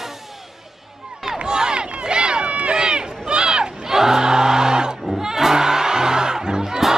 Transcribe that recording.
1, 2, 3, 4.